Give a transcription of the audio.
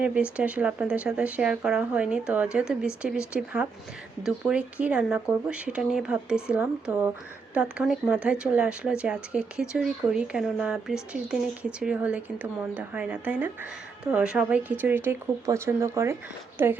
বৃষ্টি আসলে আপনাদের সাথে শেয়ার করা হয়নি। তো যেহেতু বৃষ্টি বৃষ্টি ভাব, দুপুরে কি রান্না করব সেটা নিয়ে ভাবতেছিলাম। তো তাৎক্ষণিক মাথায় চলে আসলো যে আজকে খিচুড়ি করি, কেননা বৃষ্টির দিনে খিচুড়ি হলে কিন্তু মন্দ হয় না, তাই না? তো সবাই খিচুড়িটাই খুব পছন্দ করে। তো।